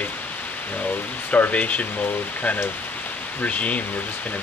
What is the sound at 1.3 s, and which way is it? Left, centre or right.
Speech, left.